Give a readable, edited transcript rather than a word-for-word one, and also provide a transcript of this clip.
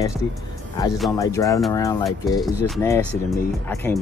Nasty. I just don't like driving around like it. It's just nasty to me. I can't.